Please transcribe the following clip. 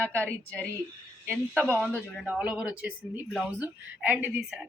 మీనాకారి జరీ ఎంత బాగుందో చూడండి. ఆల్ ఓవర్ వచ్చేసింది బ్లౌజ్. అండ్ ఇది శారీ.